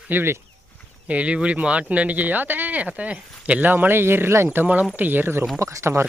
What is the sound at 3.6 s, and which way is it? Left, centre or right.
Speech, right.